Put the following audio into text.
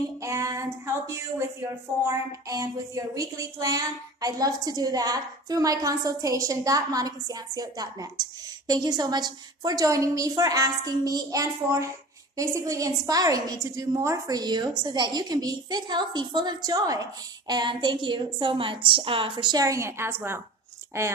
And help you with your form and with your weekly plan, I'd love to do that through my consultation.monicaciancio.net. Thank you so much for joining me, for asking me, and for basically inspiring me to do more for you so that you can be fit, healthy, full of joy. And thank you so much for sharing it as well.